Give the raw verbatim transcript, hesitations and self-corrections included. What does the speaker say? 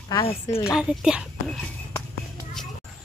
Cá thật sự. Cá thì tiền.